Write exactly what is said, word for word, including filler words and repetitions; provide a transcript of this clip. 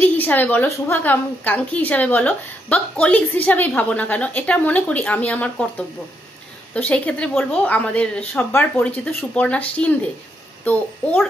হিসাবে বলো, শুভাকাঙ্ক্ষী হিসাবে বলো, বা কলিগস হিসাবেই ভাবো না কেন, এটা মনে করি আমি আমার কর্তব্য। তো সেই ক্ষেত্রে বলবো আমাদের সব্বার পরিচিত সুপর্ণা শিন্দে, তো ওর।